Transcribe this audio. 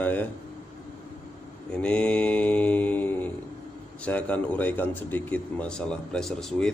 Ya. Ini saya akan uraikan sedikit masalah pressure switch.